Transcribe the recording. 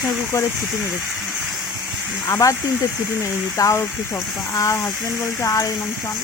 কুকারে ছিটি মেরেছি, আবার তিনটে ছিটি মেরেছি, তাও একটু শক্ত। আর হাজব্যান্ড বলছে আর এই মাংস।